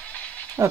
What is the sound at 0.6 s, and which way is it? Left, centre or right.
Speech, right.